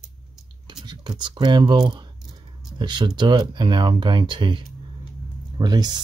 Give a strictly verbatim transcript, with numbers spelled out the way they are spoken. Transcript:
Give it a good scramble. That should do it. And now I'm going to release.